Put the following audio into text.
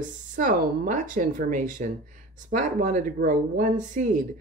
So much information. Spot wanted to grow one seed.